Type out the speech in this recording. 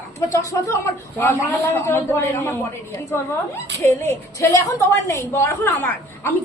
তোমার চশমা তো আমার চশমা নাহলে আমি চলতে পারিনি। আমার বরেরই আছে। কি করবো? ছেলে ছেলে এখন তোমার নেই, বর এখন আমার। আমি।